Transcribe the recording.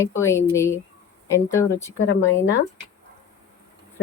అయిపోయింది. ఎంతో రుచికరమైన.